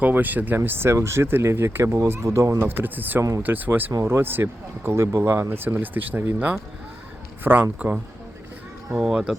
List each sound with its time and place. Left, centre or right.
0.0 s speech: right
2.6 s speech: right
9.0 s speech: centre